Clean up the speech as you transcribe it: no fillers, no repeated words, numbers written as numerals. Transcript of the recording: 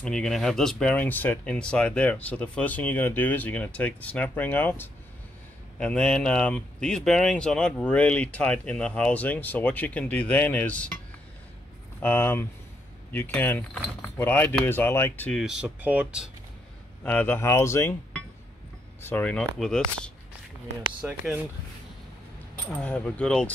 And you're going to have this bearing set inside there. So the first thing you're going to do is you're going to take the snap ring out. And then these bearings are not really tight in the housing. So what you can do then is what I do is I like to support the housing. Sorry, not with this. Give me a second. I have a good old